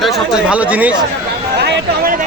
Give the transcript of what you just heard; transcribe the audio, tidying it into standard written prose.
এটাই সবচেয়ে ভালো জিনিস।